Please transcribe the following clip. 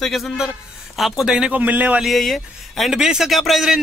के अंदर आपको देखने को मिलने वाली है ये। एंड भी इसका क्या प्राइस रेंज?